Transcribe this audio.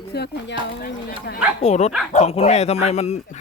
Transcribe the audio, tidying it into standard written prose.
เสื้อแขนยาวไม่มีใส่ โอ้รถของคุณแม่ทำไมมัน